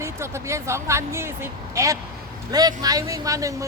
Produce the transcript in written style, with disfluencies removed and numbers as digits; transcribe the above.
นี้จดทะเบียน 2021 เลขไมล์วิ่งมา